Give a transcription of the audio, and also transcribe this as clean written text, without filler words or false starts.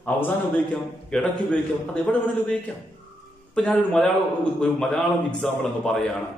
അവസാനം ഉപയോഗിക്കാം, ഇടയ്ക്ക് ഉപയോഗിക്കാം, അത് എവിടെ വേണമെങ്കിലും ഉപയോഗിക്കാം. ഇപ്പൊ ഞാനൊരു മലയാളം എക്സാമ്പിൾ എന്ന് പറയുകയാണ്.